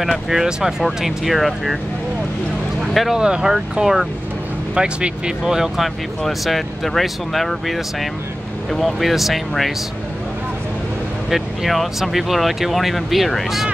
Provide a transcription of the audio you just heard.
Been up here, this is my 14th year up here. Had all the hardcore Pikes Peak people, Hillclimb people that said the race will never be the same. It won't be the same race. It, you know, some people are like, it won't even be a race.